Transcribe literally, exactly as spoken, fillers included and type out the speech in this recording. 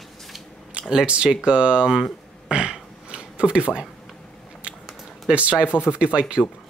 Let's check um, fifty-five. Let's try for fifty-five cube.